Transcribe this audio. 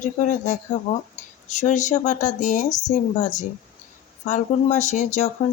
করে দেখাবো সরিষা বাটা দিয়ে সিম ভাজি। ফাল্গুন মাসে যখন